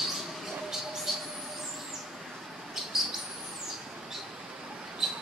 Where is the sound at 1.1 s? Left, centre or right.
Centre.